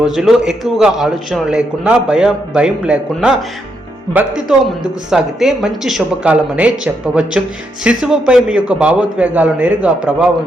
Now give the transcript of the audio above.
రోజులు ఎక్కువగా ఆలోచన లేకున్నా, భయం లేకున్నా భక్తితో ముందుకు సాగితే మంచి శుభకాలం అనే చెప్పవచ్చు. శిశువుపై మీ యొక్క భావోద్వేగాలు నేరుగా ప్రభావం.